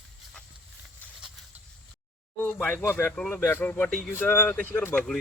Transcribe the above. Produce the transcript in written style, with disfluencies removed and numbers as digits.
બાઇકમાં petrol ને petrol પટી ગયું છે, કશી કર બગડ્યું.